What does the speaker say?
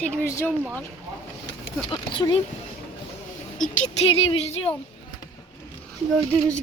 Televizyon var. Söyleyeyim. İki televizyon. Gördüğünüz.